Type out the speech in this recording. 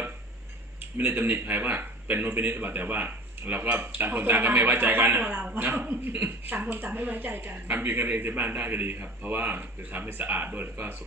ไม่ได้ตำหนิใครว่าเป็นนู่นเป็นนี่หรือเปล่าแต่ว่าเราก็ต่างคนต่างก็ไม่ไว้ใจกัน ครอบครัวเรา นะ ต่างคนต่างไม่ไว้ใจกัน ทำกินกันเองที่บ้านได้ก็ดีครับ เพราะว่าจะทำให้สะอาดด้วยแล้วก็สุ